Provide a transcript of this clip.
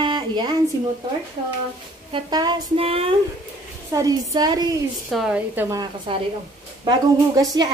Yan, si motor ko. Katas ng sari-sari store. Ito mga kasari. Oh, bagong hugas yan.